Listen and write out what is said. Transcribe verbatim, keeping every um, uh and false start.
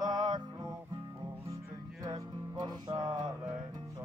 Chlówku, czy gdzieś po szaleńczo.